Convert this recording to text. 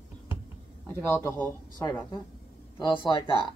I developed a hole. Sorry about that. Just like that.